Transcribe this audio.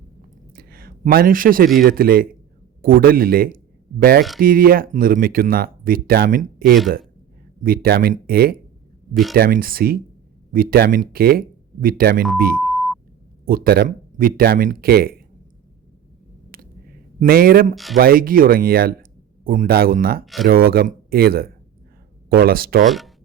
മനുഷ്യ ശരീരത്തിലെ കുടലിലെ ബാക്ടീരിയ നിർമ്മിക്കുന്ന വിറ്റാമിൻ ഏത്? Vitamin A, vitamin C, vitamin K, vitamin B. ഉത്തരം വിറ്റാമിൻ കെ. നേരം വൈകിയുറങ്ങിയാൽ ഉണ്ടാകുന്ന രോഗം ഏത്? കൊളസ്ട്രോൾ.